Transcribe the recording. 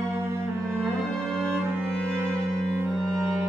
(no speech)